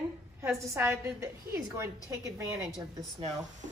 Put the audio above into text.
Has decided that he is going to take advantage of the snow.